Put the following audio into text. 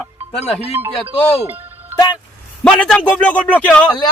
તને નહીં એમ કેતો. મને તમ ગોબલો ગોબલો કયો. અલ્યા.